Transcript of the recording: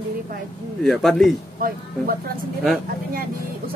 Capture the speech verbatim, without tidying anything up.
Sendiri Pak Haji. Iya, Padli. Oh, buat peran sendiri Hah? Artinya di usaha.